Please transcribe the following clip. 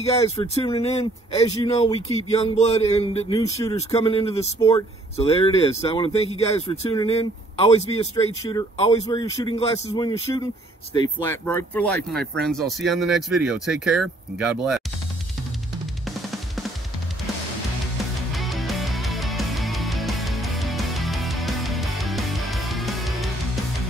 You guys for tuning in. As you know, we keep young blood and new shooters coming into the sport. So there it is. So I want to thank you guys for tuning in. Always be a straight shooter. Always wear your shooting glasses when you're shooting. Stay flat broke for life, my friends. I'll see you on the next video. Take care and God bless.